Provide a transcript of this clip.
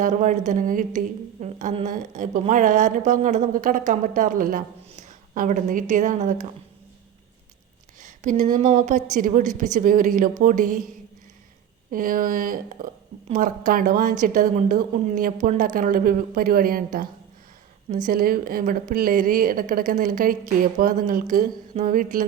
വഴുതനങ്ങ കിട്ടി അന്ന്. ഇപ്പോൾ മഴ കാരണം ഇപ്പോൾ അങ്ങോട്ട് നമുക്ക് കടക്കാൻ പറ്റാറില്ലല്ലോ. അവിടെ നിന്ന് കിട്ടിയതാണ് അതൊക്കെ. പിന്നെ നമ്മ പച്ചരി പൊടിപ്പിച്ചപ്പോൾ 1 കിലോ പൊടി മറക്കാണ്ട് വാങ്ങിച്ചിട്ട് അതുകൊണ്ട് ഉണ്ണിയപ്പം ഉണ്ടാക്കാനുള്ള പരിപാടിയാണ് കേട്ടോ. എന്നുവെച്ചാൽ ഇവിടെ പിള്ളേർ ഇടയ്ക്കിടയ്ക്ക് എന്തെങ്കിലും കഴിക്കുകയും അപ്പോൾ അതുങ്ങൾക്ക് നമ്മൾ വീട്ടിൽ.